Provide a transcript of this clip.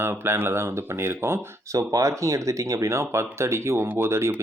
பிளானில் தான் வந்து பண்ணியிருக்கோம். ஸோ பார்க்கிங் எடுத்துட்டிங்க அப்படின்னா 10 அடிக்கு 9 அடி.